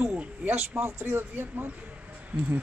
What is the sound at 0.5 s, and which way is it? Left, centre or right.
Speech, right.